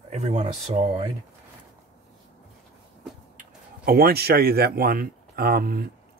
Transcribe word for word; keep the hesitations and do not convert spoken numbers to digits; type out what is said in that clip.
Everyone aside. I won't show you that one. Um,